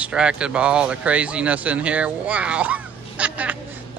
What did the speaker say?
Distracted by all the craziness in here. Wow.